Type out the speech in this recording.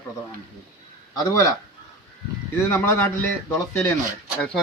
പ്രദമാണ്. അതുപോലെ ഇത് നമ്മളെ നാട്ടിൽ തുളസിയില എന്ന് പറയും.